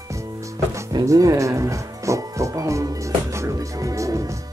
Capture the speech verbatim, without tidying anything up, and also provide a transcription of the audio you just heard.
And then, boom, boom, boom, this is really cool.